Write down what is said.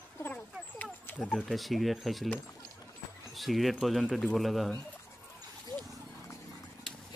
তো দেউতাই চিগাৰেট খাইছিলে, চিগাৰেট পৰ্যন্ত দিব লগা হয়।